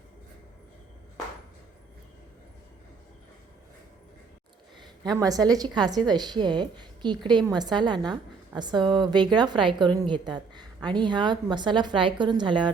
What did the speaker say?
ह्या मसाल्याची खासियत अशी आहे की इकडे मसाला ना असं वेगळा फ्राय करून घेतात आणि ह्या मसाला फ्राय करून झाल्यावर.